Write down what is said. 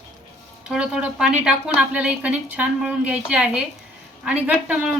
थोडं थोडं पाणी टाकून आपल्याला ही कणिक छान मळून घ्यायची आहे आणि घट्ट मळून.